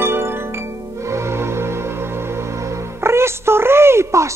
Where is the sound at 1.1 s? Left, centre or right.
Right.